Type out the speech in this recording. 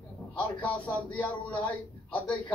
Halkaasaan diyaar u nahay hadday.